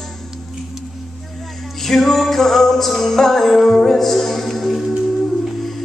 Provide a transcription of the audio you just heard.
You come to my rescue.